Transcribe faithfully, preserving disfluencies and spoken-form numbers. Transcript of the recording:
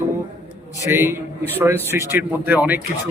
সেই ঈশ্বরের সৃষ্টির মধ্যে অনেক কিছু।